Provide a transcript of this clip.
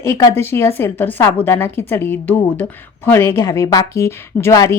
एकादशी असेल तर साबुदाणा खिचडी, दूध, फळे घ्यावे. बाकी ज्वारी.